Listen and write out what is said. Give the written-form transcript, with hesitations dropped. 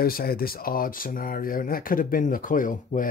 I had this odd scenario, and that could have been the coil where